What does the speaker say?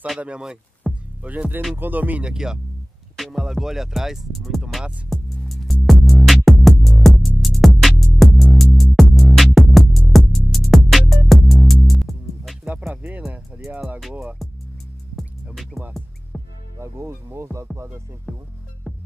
Da minha mãe. Hoje eu entrei num condomínio aqui, ó. Tem uma lagoa ali atrás, muito massa. Acho que dá pra ver, né? Ali é a lagoa. É muito massa. Lagoa, os morros lá do lado da 101.